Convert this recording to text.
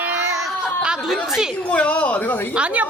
아, 눈치. 이긴 거야. 내가 다 이긴 아니야.